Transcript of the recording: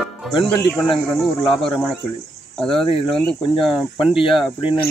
வெண்பன்றி பண்ணைங்கிறது வந்து ஒரு லாபகரமான தொழில். அதாவது இதில் வந்து கொஞ்சம் பன்றியா அப்படின்னு.